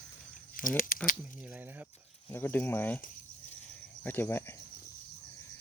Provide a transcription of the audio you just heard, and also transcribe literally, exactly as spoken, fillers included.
ตรงนี้ปั๊บไม่มีอะไรนะครับ แล้วก็ดึงไหม ก็เก็บไว้